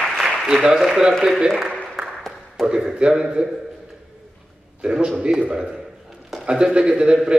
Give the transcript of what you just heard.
Y te vas a esperar, Pepe, porque efectivamente tenemos un vídeo para ti. Antes de que te dé el premio.